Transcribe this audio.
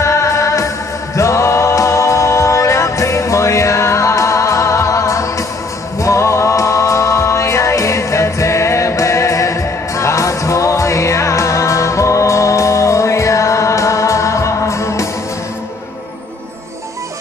Доля ти моя, моя є для тебе, а твоя моя.